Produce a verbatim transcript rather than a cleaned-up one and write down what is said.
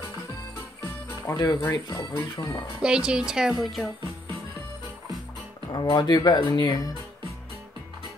I do a great job. What are you talking about? No, you do a terrible job. Oh, well, I do better than you.